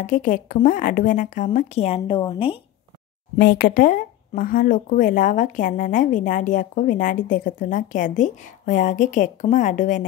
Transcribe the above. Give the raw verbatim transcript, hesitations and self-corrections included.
කැක්කුම අඩු වෙනකම්ම කියන්න ඕනේ. මේකට මහා ලොකු වෙලාවක් යන්න නෑ. විනාඩියක් හෝ විනාඩි දෙක තුනක් යද්දි ඔයාගේ කැක්කුම අඩු වෙන.